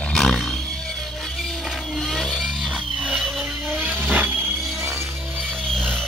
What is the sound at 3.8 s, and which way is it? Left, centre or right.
Vehicle, right.